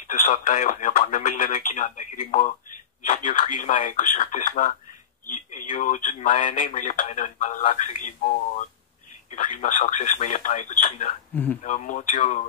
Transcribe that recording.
त्यो सतायो भनेर भन्न मिल्दैन, किन भन्दाखेरि म जुन यो फिल्डमा आएको छु त्यसमा यो जुन माया नै मैले पाएन भने मलाई लाग्छ कि म यो फिल्डमा सक्सेस मैले पाएको छुइनँ। र म त्यो।